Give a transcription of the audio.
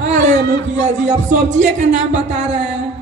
अरे मुखिया जी, आप सब्जी का नाम बता रहे हैं।